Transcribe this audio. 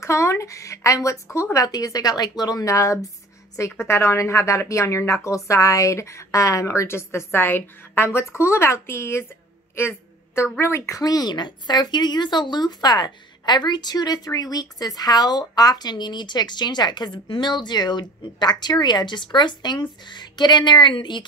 And what's cool about these, they got like little nubs. So you can put that on and have that be on your knuckle side, or just the side. What's cool about these is they're really clean. So if you use a loofa, every 2 to 3 weeks is how often you need to exchange that, because mildew, bacteria, just gross things get in there and you